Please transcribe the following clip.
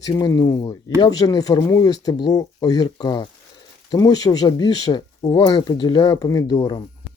Минуло. Я вже не формую стебло огірка, тому що вже більше уваги приділяю помідорам.